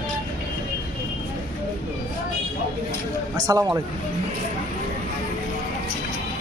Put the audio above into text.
আসসালামু আলাইকুম।